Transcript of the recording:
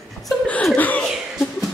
Somebody.